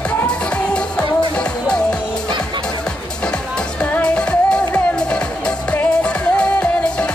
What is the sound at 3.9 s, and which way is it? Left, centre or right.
Music, centre.